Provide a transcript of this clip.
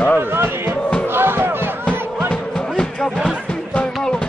Nika, pusti taj malo.